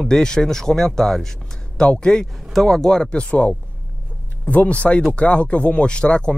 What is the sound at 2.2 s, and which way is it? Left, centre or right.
Speech, centre.